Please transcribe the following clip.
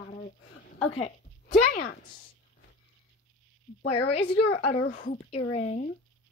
Okay, dance! Where is your other hoop earring?